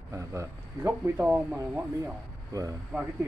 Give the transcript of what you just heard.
À, vâng. Gốc mới to mà ngọn mới nhỏ. Vâng. Và cái tỷ